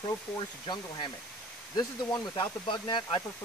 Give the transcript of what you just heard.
ProForce Jungle Hammock. This is the one without the bug net. I prefer